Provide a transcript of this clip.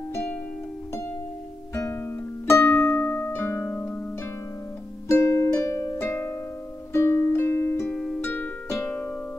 (no speech)